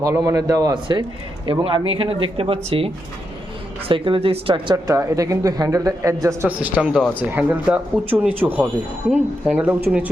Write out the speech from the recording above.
ভালো মানের দেওয়া আছে। এবং আমি এখানে দেখতে পাচ্ছি সাইকেলের যে স্ট্রাকচারটা, এটা কিন্তু হ্যান্ডেলটা অ্যাডজাস্টার সিস্টেম দেওয়া আছে। হ্যান্ডেলটা উঁচু নিচু হবে, হ্যান্ডেলটা উঁচু নিচু।